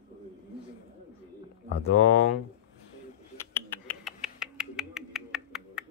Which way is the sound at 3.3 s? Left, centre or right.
Centre.